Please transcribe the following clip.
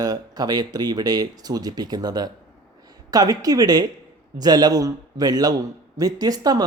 കവയത്രി ഇവിടെ സൂചിപ്പിക്കുന്നത്. കവിക്കിവിടെ ജലവും വെള്ളവും വ്യത്യസ്തമായ.